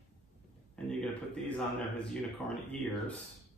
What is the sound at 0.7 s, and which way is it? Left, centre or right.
Speech, centre.